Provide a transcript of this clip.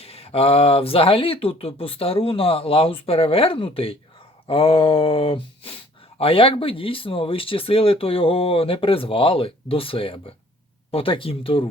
Взагалі тут пуста руна, Лагус перевернутий. А як би дійсно вищі сили то його не призвали до себе по таким-то.